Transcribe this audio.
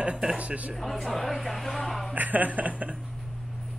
谢谢。我讲这么好。